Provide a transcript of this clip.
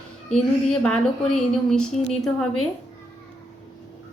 ইনো দিয়ে ভালো করে ইনো মিশিয়ে নিতে হবে।